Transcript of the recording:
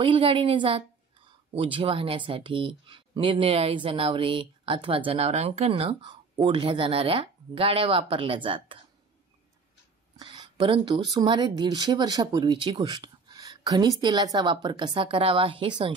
बैलगाडीने जात. ओझे वाहण्यासाठी निरनिराळी जनावरे अथवा जनावरांकडनं ओढल्या जाणाऱ्या गाड्या वापरल्या जात. परंतु सुमारे 150 वर्षापूर्वीची गोष्ट. खनिज तेलाचा वापर कसा करावा हे.